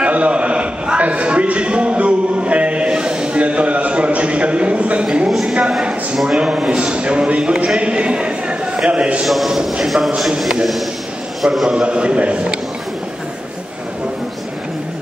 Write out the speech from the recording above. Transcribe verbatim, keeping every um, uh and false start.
Allora, Luigi Puddu è il direttore della Scuola Civica di Musica, di Musica, Simone Onnis è uno dei docenti e adesso ci fanno sentire qualcosa di bello.